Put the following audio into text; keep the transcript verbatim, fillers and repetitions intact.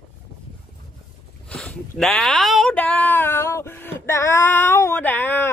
Đau đau đau đau.